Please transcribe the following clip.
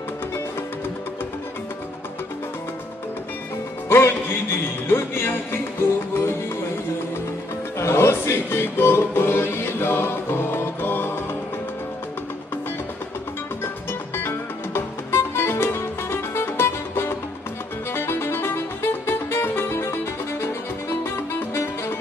Òjìdì ló ní akí gbogbo yín. Ó sì kí gbogbo yín lọ́kọ̀ọ̀kan.